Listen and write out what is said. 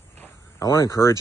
I want to encourage